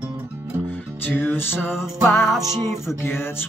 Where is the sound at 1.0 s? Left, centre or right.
Left.